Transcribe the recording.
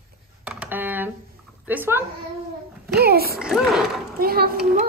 This one? Yes. Cool. We have more.